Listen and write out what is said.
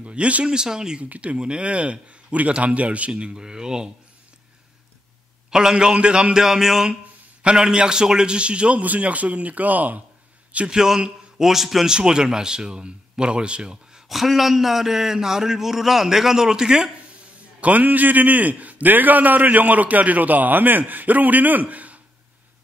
거예요. 예수님이 세상을 이겼기 때문에 우리가 담대할 수 있는 거예요. 환난 가운데 담대하면 하나님이 약속을 해주시죠. 무슨 약속입니까? 시편 50편 15절 말씀 뭐라고 그랬어요? 환난 날에 나를 부르라. 내가 너를 어떻게? 건지리니 내가 나를 영화롭게 하리로다. 아멘. 여러분, 우리는